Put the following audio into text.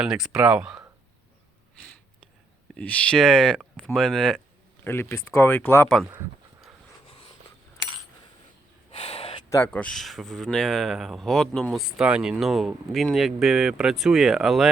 Справ. Ще в мене ліпістковий клапан. Також в негодному стані. Ну, він якби працює, але.